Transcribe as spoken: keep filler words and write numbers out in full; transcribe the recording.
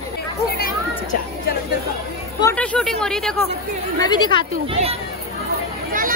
Photo shooting हो रही है, देखो मैं भी दिखाती हूँ।